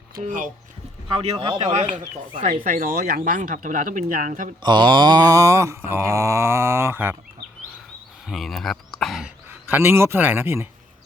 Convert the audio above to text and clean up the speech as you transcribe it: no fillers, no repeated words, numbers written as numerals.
คือ เพลาเดียวครับแต่ว่าใส่ล้อยางบังครับธรรมดาต้องเป็นยางถ้า อ๋อ อ๋อครับ นี่นะครับ คันนี้งบเท่าไหร่นะพี่เนี่ย